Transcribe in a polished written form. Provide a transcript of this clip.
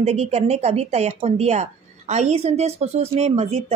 करने का भी तयक्कुन दिया। आइए सुनते इस खुसूस में मज़ीद।